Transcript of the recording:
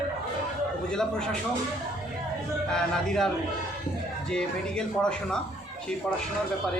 উপজেলা প্রশাসন নাদিরার যে মেডিকেল পড়াশোনা, সেই পড়াশোনার ব্যাপারে।